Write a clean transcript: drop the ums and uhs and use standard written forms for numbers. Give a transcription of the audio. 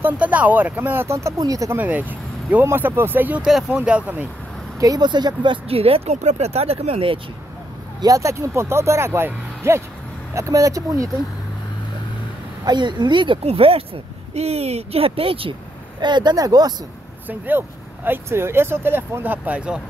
Tá da hora, a caminhonete tá bonita a caminhonete. Eu vou mostrar pra vocês e o telefone dela também. Que aí você já conversa direto com o proprietário da caminhonete. E ela tá aqui no Pontal do Araguaia. Gente, a caminhonete é bonita, hein? Aí liga, conversa e de repente dá negócio, entendeu? Aí esse é o telefone do rapaz, ó.